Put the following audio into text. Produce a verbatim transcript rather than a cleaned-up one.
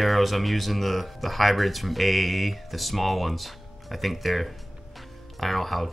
Arrows, I'm using the, the hybrids from A A E, the small ones. I think they're, I don't know how